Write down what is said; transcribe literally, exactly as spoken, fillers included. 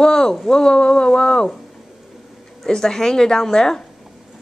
Whoa, whoa, whoa, whoa, whoa, whoa. Is the hangar down there?